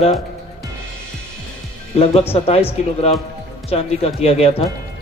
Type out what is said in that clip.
लगभग 27 किलोग्राम चांदी का किया गया था।